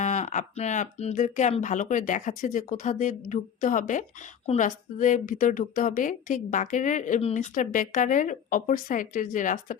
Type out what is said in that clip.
আপনাদেরকে আমি ভালো করে দেখাচ্ছি যে কোথা দিয়ে ঢুকতে হবে, কোন রাস্তা দিয়ে ভিতরে ঢুকতে হবে। ঠিক বাকেরের মিস্টার বেকারের অপর সাইডের যে রাস্তাটা।